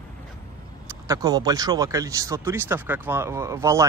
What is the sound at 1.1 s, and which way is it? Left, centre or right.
Speech, centre.